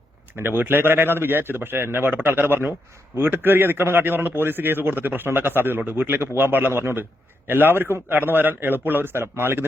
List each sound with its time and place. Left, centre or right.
0.3 s a man's voice: right